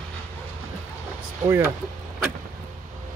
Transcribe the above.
Oh yeah.